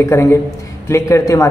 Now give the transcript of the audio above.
करेंगे। क्लिक करते ही।